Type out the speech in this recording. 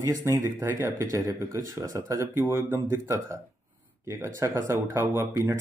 Obvious नहीं दिखता है कि आपके चेहरे पे कुछ वैसा था, जबकि वो एकदम दिखता था कि एक अच्छा खासा उठा हुआ पीनट।